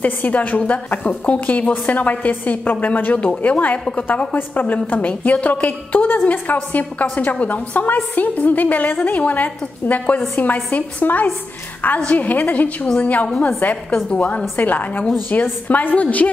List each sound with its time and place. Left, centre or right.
0.0 s a woman's voice: left